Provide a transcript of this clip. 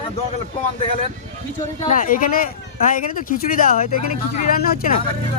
প্রমাণ দেখালেন। না, এখানে, হ্যাঁ, এখানে তো খিচুড়ি দেওয়া হয়, তো এখানে খিচুড়ি রান্না হচ্ছে না?